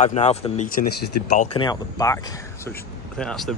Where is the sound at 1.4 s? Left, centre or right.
Centre.